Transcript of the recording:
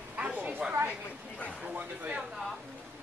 And she's crying.